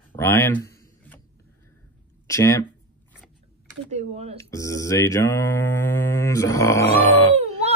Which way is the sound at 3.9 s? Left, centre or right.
Right.